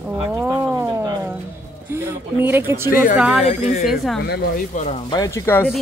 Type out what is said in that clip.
Oh. Mire qué chido sale, princesa. Ponerlo ahí para... Vaya, chicas.